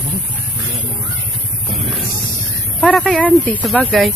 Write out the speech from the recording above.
Para kay auntie, sabagay.